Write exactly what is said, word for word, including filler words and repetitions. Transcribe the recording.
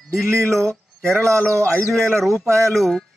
ఢిల్లీలో, కేరళలో ఐదు వేల రూపాయలు.